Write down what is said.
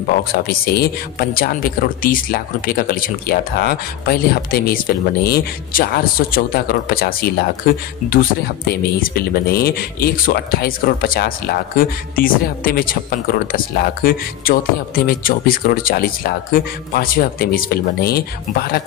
Box office से 95 करोड़ 30 लाख रुपए का कलेक्शन किया था। पहले हफ्ते में इस फिल्म ने 414 करोड़ 85 लाख, दूसरे हफ्ते में इस फिल्म ने 128 करोड़ 50 लाख, तीसरे हफ्ते में 56 करोड़ 10 लाख, चौथे हफ्ते में 24 करोड़ 40 लाख, पांचवें हफ्ते में इस फिल्म ने 12।